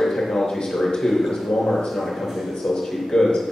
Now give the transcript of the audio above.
A technology story too, because Walmart's not a company that sells cheap goods.